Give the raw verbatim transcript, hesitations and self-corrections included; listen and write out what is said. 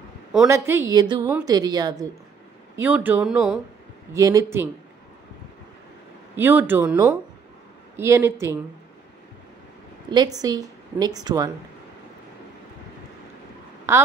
உனக்கு எதுவும் தெரியாது. You don't know anything. You don't know anything. Let's see next one.